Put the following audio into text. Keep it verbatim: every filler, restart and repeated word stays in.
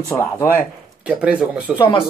Consolato, eh. Che ha preso come sostituto. Thomas.